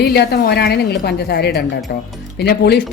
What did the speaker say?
ഇല്ലാത്ത മോരാണെങ്കിൽ നിങ്ങൾ പഞ്ചസാര ഇടണ്ട കേട്ടോ. പിന്നെ പുളി.